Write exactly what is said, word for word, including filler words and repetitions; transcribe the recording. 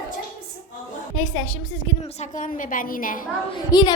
Neyse, şimdi siz gidin saklanın ve ben yine. Yine.